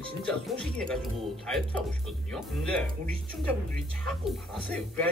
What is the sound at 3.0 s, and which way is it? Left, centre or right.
Speech, left.